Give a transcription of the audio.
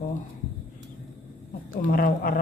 At umaraw-araw.